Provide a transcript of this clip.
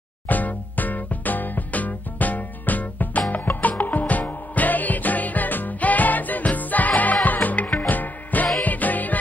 Daydreaming, hands in the sand. Daydreaming.